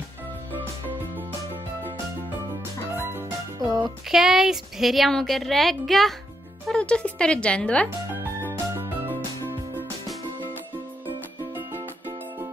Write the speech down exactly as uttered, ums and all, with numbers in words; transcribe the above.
Ok, speriamo che regga. Guarda, già si sta reggendo, eh.